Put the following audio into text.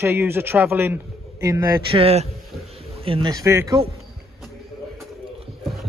User travelling in their chair in this vehicle.